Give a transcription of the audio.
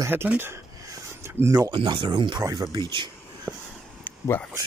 Headland? Not another own private beach. Well,